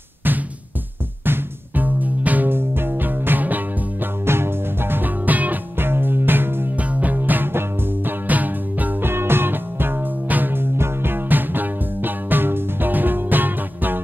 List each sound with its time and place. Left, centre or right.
1.2 s music: right
2.5 s music: right
4.3 s music: right
5.8 s music: right
6.8 s music: right
9.0 s music: right